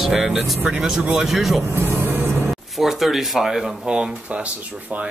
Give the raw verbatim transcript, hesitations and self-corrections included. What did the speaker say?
And it's pretty miserable as usual. four thirty-five, I'm home, classes were fine.